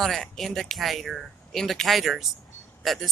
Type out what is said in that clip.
Indicators that the